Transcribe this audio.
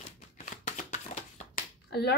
A lot